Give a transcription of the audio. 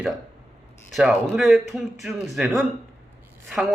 자, 오늘의 통증 주제는.